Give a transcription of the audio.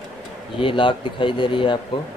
ये लाख दिखाई दे रही है आपको।